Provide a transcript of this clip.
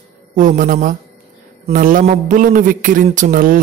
ఓ మనమా, నల్లమబ్బులను వెక్కిరించు నల్ల.